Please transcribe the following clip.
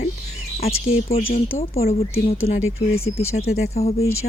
আজকে এ পর্যন্ত, পরবর্তী নতুন আরেকটু রেসিপির সাথে দেখা হবে ইনশাআল্লাহ।